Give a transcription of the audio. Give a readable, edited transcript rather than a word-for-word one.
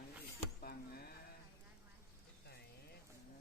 ปังนะ ไหน